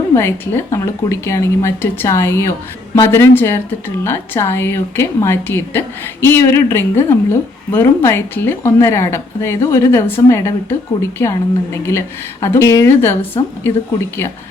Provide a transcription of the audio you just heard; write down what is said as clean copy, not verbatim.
വയറ്റിൽ നമ്മൾ കുടിക്കുകയാണെങ്കിൽ മറ്റ് ചായയോ മധുരം ചേർത്തിട്ടുള്ള ചായയോ ഒക്കെ മാറ്റിയിട്ട് ഈ ഒരു ഡ്രിങ്ക് നമ്മൾ വെറും വയറ്റിൽ ഒന്നരാടം, അതായത് ഒരു ദിവസം ഇടവിട്ട് കുടിക്കുകയാണെന്നുണ്ടെങ്കിൽ അത് 7 ദിവസം ഇത് കുടിക്കുക.